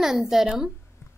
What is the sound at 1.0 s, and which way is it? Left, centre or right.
Music, left.